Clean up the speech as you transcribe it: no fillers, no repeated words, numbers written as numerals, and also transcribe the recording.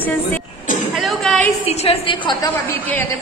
Hello guys, Teachers Day খতম। আমি এতিয়া ইয়াতে।